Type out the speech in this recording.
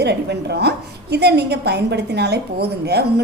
Ready பண்ணுறோம். இதை நீங்கள் பயன்படுத்தினாலே போதுங்க.